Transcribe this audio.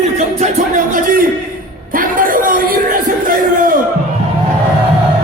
검찰총장까지 반발하고 일어났습니다, 여러분.